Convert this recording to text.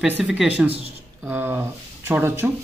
Specifications చూడొచ్చు.